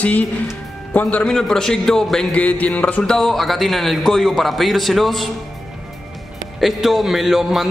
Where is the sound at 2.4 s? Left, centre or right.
Centre.